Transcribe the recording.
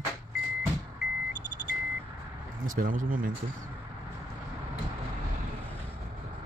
Esperamos un momento.